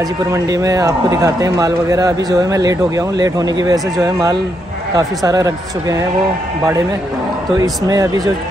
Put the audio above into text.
हाजीपुर मंडी में आपको दिखाते हैं माल वगैरह। अभी जो है मैं लेट हो गया हूँ, लेट होने की वजह से जो है माल काफ़ी सारा रख चुके हैं वो बाड़े में। तो इसमें अभी जो